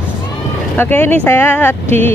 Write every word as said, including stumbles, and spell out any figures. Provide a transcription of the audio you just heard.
Oke, ini saya di